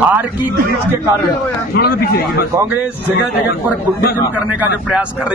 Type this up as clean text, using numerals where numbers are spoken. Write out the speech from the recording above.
हार की खींच के कारण कांग्रेस जगह जगह पर गुंडाइज्म करने का जो प्रयास कर रही।